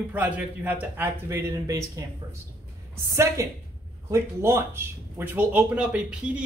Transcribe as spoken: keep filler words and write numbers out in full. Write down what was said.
Project, you have to activate it in Basecamp first. Second, click Launch, which will open up a P D